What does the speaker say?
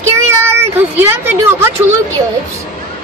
Scary Ladder because you have to do a bunch of loop-de-loops.